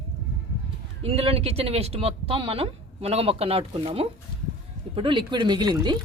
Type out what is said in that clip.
ఇందులోని kitchen waste మొత్తం మనం మునగ మొక్క నాటుకున్నాము. ఇప్పుడు లిక్విడ్ మిగిలింది.